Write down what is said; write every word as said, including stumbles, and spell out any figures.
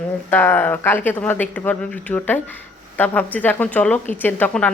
তা কালকে তোমরা দেখতে পারবে ভিডিওটায়। তা ভাবছি যে এখন চলো কিচেন তখন।